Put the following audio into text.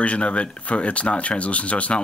Version of it, it's not translucent, so it's not.